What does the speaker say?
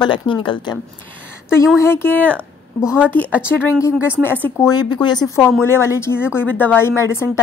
Acne निकलते हैं। तो यूँ है कि बहुत ही अच्छी ड्रिंक है, क्योंकि इसमें ऐसी कोई ऐसी फार्मूले वाली चीज़ें, कोई भी दवाई मेडिसिन।